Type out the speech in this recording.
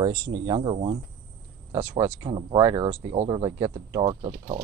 A younger one. That's why it's kind of brighter. As the older they get, the darker the color.